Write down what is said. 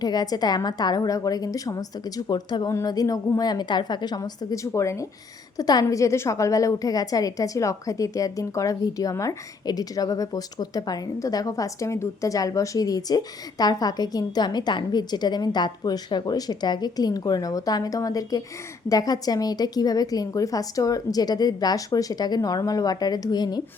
উঠে গেছে, তাই আমার তাড়াহুড়া করে কিন্তু সমস্ত কিছু করতে হবে। অন্যদিনও ঘুমোয়, আমি তার ফাঁকে সমস্ত কিছু করে নিই। তো তানভি যেহেতু সকালবেলা উঠে গেছে, আর এটা ছিল অক্ষয় তৃতীয়ার দিন করা ভিডিও, আমার এডিটের অভাবে পোস্ট করতে পারিনি। তো দেখো ফার্স্টে আমি দুধটা জাল বসিয়ে দিয়েছি, তার ফাঁকে কিন্তু আমি তানভীর যেটাতে আমি দাঁত পরিষ্কার করি সেটা আগে ক্লিন করে নেবো। তো আমি তোমাদেরকে দেখাচ্ছি আমি এটা কীভাবে ক্লিন করি। ফার্স্টে ওর যেটাতে ব্রাশ করি সেটাকে নর্মাল ওয়াটারে ধুয়ে নিই।